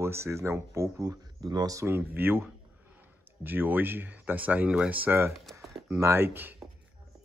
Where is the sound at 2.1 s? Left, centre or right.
Right.